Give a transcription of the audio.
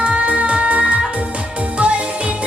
Колькі.